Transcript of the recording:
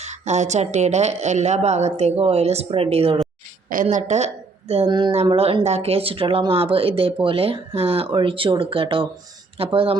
ചട്ടിയുടെ എല്ലാ ഭാഗത്തേക്കും oil spread ചെയ്ത് കൊടുക്കും. എന്നിട്ട് നമ്മൾ ഉണ്ടാക്കി വെച്ചിട്ടുള്ള മാവ് ഇതേപോലെ ഒഴിച്ചു കൊടുക്കുക കേട്ടോ. അപ്പോൾ.